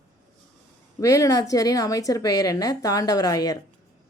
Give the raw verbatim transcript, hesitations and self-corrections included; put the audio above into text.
வேலு நாச்சியாரின் அமைச்சர் பெயர் என்ன? தாண்டவராயர்.